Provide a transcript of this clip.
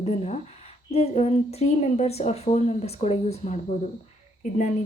ಇದನ್ನು ಒಂದು 3 members R 4 members ಕೂಡ ಯೂಸ್ ಮಾಡ್ಬೋದು ಇದನ್ನ. ನೀವು.